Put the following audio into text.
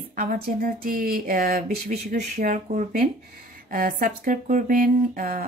আমার চ্যানেলটি বেশি বেশি করে শেয়ার করবেন, সাবস্ক্রাইব করবেন।